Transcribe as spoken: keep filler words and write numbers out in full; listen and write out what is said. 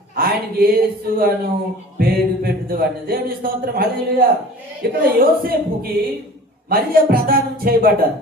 ఆయనకి యేసు అను పేరు పెట్టుదు అని. దేవుని స్తోత్రం, హల్లెలూయా. ఇక్కడ యోసేపుకి మరియ ప్రదానం చేయబడ్డారు.